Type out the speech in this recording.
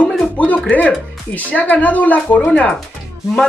No me lo puedo creer. Y se ha ganado la corona.